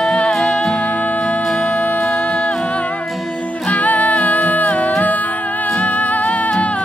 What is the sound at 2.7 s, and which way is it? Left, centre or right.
Music, left.